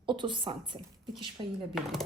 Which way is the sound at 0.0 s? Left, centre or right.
Centre.